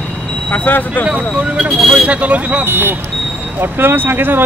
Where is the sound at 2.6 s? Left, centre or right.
Right.